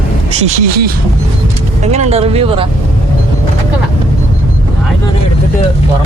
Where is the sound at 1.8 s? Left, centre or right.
Centre.